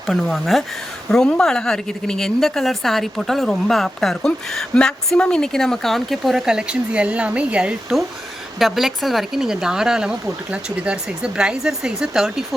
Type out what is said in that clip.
பண்ணுவாங்க. ரொம்ப அழகாக இருக்குது. இதுக்கு நீங்கள் எந்த கலர் saree போட்டாலும் ரொம்ப ஆப்டாக இருக்கும். மேக்ஸிமம் இன்றைக்கி நம்ம காமிக்க போகிற கலெக்ஷன்ஸ் எல்லாமே L to XXL வரைக்கும் நீங்கள் தாராளமாக போட்டுக்கலாம். Churidar size, brazier size 34.